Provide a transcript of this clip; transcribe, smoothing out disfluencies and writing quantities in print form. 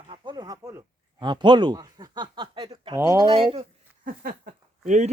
হাফলু, হাফলু। হাফলু। এইটো কাটি পেলাই এইটো। এইটো।